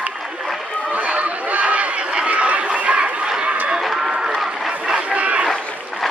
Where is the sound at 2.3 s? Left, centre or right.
Right.